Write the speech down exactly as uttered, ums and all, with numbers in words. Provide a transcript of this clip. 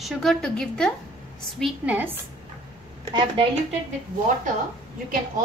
Sugar to give the sweetness. I have diluted with water. You can